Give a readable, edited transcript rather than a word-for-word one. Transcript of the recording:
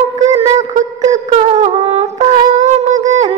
रोक न खुद को पाऊँ मगर।